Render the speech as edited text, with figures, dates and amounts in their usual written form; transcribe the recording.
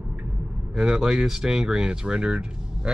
And that light is staying green. It's rendered.